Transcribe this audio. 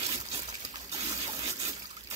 (no speech)